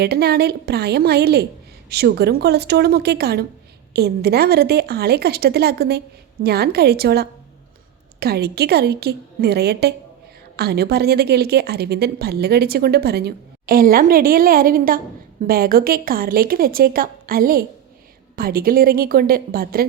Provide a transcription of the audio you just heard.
ഏട്ടനാണേൽ പ്രായമായില്ലേ, ഷുഗറും കൊളസ്ട്രോളും ഒക്കെ കാണും. എന്തിനാ വെറുതെ ആളെ കഷ്ടത്തിലാക്കുന്നേ? ഞാൻ കഴിച്ചോളാം. കഴിക്ക് കഴിക്ക്, നിറയട്ടെ. അനു പറഞ്ഞത് കേൾക്കെ അരവിന്ദൻ പല്ല് കടിച്ചുകൊണ്ട് പറഞ്ഞു. എല്ലാം റെഡിയല്ലേ അരവിന്ദ? ബാഗൊക്കെ കാറിലേക്ക് വെച്ചേക്കാം അല്ലേ? പടികളിറങ്ങിക്കൊണ്ട് ഭദ്രൻ.